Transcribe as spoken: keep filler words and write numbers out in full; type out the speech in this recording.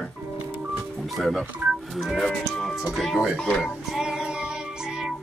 You stand up? Okay, go ahead, go ahead.